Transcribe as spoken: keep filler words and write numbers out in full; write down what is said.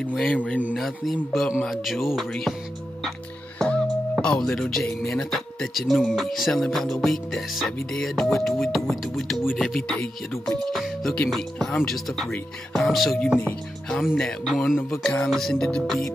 Wearing nothing but my jewelry. Oh, little J, man, I thought that you knew me. Selling pound a week, that's every day I do it, do it, do it, do it, do it every day of the week. Look at me, I'm just a freak. I'm so unique. I'm that one of a kind. Listen to the beat.